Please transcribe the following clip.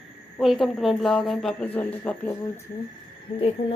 Welcome to my blog. আমি পাপিয়াস ওয়ার্ল্ডের পাপিয়া বলছি। দেখুন।